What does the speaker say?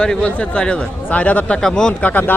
বলছে 4000। 4000 টাকা মন। কাকা।